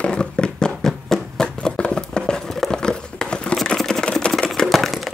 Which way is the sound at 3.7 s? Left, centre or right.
Centre.